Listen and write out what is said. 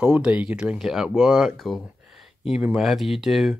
Cold day, you could drink it at work or even wherever you do.